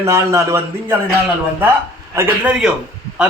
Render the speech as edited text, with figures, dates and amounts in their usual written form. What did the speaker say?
4 4 வந்து இங்கே 4 4 வந்தால் அதுக்கு எத்தனை இருக்கும்?